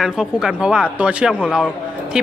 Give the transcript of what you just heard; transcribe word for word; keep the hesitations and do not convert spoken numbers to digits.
านควบคู่กันเพราะว่าตัวเชื่อมของเราที่